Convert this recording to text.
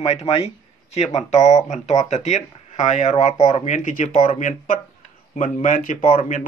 ថ្មីៗជាបន្តបន្ទាប់ទៅទៀត។ ហើយរាល់ព័ត៌មានគឺជាព័ត៌មានពិត មិនមែនជាព័ត៌មាន